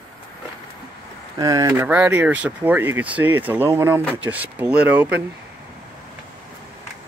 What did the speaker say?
And the radiator support, you can see it's aluminum, it just split open.